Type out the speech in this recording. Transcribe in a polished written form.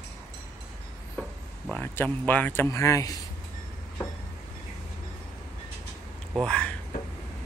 300, 320. Wow.